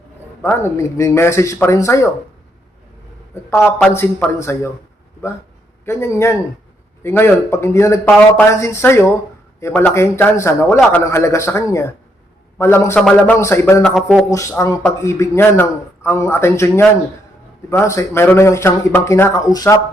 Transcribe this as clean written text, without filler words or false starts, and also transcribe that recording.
Diba? Nag-message pa rin sa'yo. Nagpapansin pa rin sa'yo. Diba? Ganyan yan. Eh ngayon, pag hindi na nagpapapansin sa'yo, eh malaki ang tsansa na wala ka ng halaga sa kanya. Malamang sa malamang sa iba na nakafocus ang pag-ibig niya, ang attention niyan. Diba? Mayroon na yung siyang ibang kinakausap.